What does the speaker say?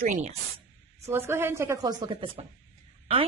Extraneous. So let's go ahead and take a close look at this one. I